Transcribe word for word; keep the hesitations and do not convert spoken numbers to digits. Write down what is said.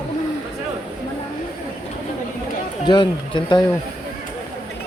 Diyan, diyan tayo.